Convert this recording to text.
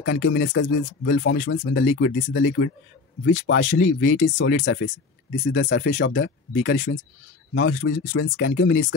Concave meniscus will form, students, when the liquid, this is the liquid which partially weight is solid surface. This is the surface of the beaker, students. Now students, concave meniscus.